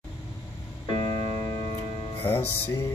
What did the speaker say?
I see.